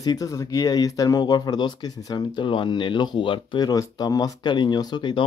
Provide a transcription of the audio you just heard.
Aquí ahí está el Modern Warfare 2, que sinceramente lo anhelo jugar, pero está más cariñoso que ahí.